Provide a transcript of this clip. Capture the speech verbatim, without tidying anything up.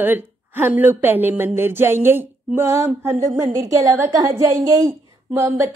और हम लोग पहले मंदिर जाएंगे। मॉम, हम लोग मंदिर के अलावा कहाँ जाएंगे? मॉम।